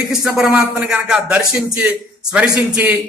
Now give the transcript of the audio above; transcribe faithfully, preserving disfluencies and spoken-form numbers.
శ్రీకృష్ణ పరమాత్మని కనుక దర్శించి స్పర్శించి.